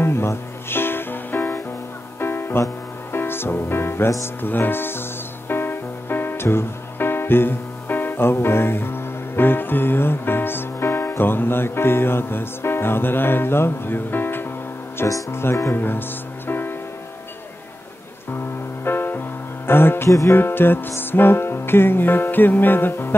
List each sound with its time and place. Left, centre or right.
0.0 s music: left
3.1 s speech: left
4.2 s music: left
18.9 s music: left